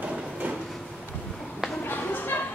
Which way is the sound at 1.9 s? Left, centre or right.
Left.